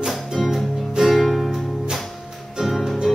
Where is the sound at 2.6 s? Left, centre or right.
Centre.